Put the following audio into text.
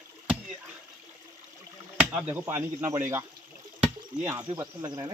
आप देखो पानी कितना बढ़ेगा। ये यहाँ पे पत्थर लग रहा है ना।